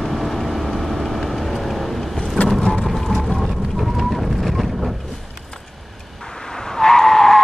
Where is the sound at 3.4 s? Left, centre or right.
Centre.